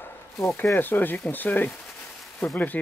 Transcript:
Okay, so as you can see, we've lifted